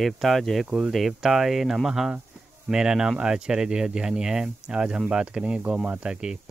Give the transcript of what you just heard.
देवता जय कुल देवताय नमः। मेरा नाम आचार्य धीरज ध्यानी है। आज हम बात करेंगे गौ माता की।